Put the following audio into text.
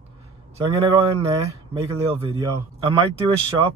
So I'm going to go in there, make a little video. I might do a shop.